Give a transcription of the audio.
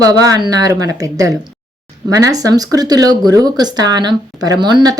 భవ అన్నారు మన పెద్దలు. మన సంస్కృతిలో గురువుకు స్థానం పరమోన్నత.